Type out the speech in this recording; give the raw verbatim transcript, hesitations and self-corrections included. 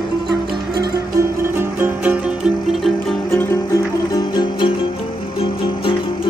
(no speech)